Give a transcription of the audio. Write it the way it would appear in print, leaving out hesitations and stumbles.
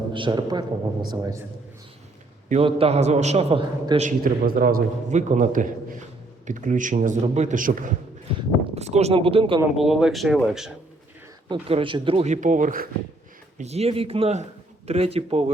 ШРП, по-моєму, називається. І от та газова шафа, теж її треба зразу виконати, підключення зробити, щоб з кожним будинком нам було легше і легше. Ну, коротше, другий поверх є вікна, третій поверх.